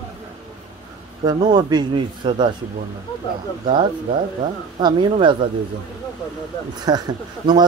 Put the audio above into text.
Că nu obișnuiți să dați și bon. Dați, dați, da? A, mie nu mi-ați dat, de exemplu. Numai.